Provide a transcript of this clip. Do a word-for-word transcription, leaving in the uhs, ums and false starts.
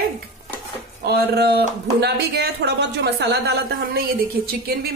और भुना भी गया थोड़ा बहुत जो मसाला डाला था हमने। ये देखिए चिकन भी।